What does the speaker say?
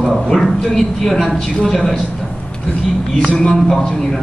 월등히 뛰어난 지도자가 있었다. 특히 이승만, 박정희라는.